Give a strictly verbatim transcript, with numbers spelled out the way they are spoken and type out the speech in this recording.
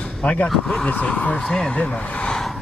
I got to witness it firsthand, didn't I?